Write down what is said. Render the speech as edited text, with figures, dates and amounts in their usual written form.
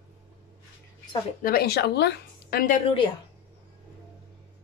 صافي دابا ان شاء الله غنديروا ليها.